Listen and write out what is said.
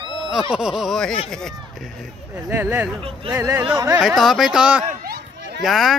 โอ้ย เล่นเล่นเล่นเล่นลูก ไปต่อไปต่อ ยัง